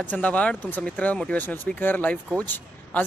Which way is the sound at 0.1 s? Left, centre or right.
Left.